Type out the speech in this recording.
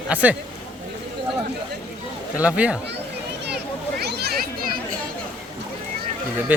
আছে তেলাপিয়া। এই যে।